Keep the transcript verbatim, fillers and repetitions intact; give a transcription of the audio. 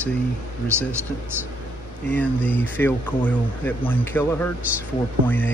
C resistance, and the field coil at one kilohertz, four point eight.